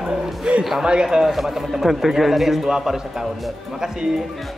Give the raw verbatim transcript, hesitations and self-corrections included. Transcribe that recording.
Sama juga ke sama teman-teman semuanya dari S dua Pariwisata Unud. Terima kasih.